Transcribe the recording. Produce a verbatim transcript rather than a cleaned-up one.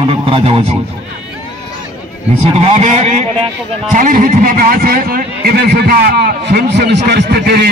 ଅନୁରୋଧ କରାଯାଉଅଛି। ନିଶ୍ଚିତ ଭାବେ ଚାଲି ରହିଥିବା ମ୍ୟାଚ୍ ଏବେ ସୁଦ୍ଧା ଶୂନ ଶୂନ ସ୍କୋର ସ୍ଥିତିରେ।